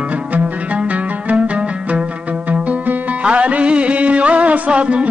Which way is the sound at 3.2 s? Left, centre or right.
Right.